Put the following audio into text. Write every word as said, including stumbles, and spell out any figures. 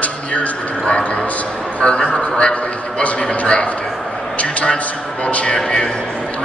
Years with the Broncos. If I remember correctly, he wasn't even drafted. Two-time Super Bowl champion,